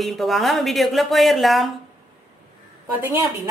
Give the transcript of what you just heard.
இப்போ வாங்க நம்ம வீடியோக்குள்ள போயிடலாம். பார்த்தீங்க அப்படின்னா.